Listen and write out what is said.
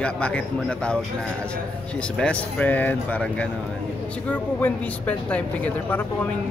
Bakit mo natawag na as she's best friend, parang gano'n? Siguro po when we spend time together, para po kaming